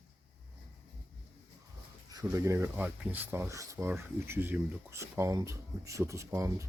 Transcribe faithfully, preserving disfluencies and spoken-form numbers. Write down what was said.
Şurada yine bir Alpinestars var. üç yüz yirmi dokuz pound, üç yüz otuz pound.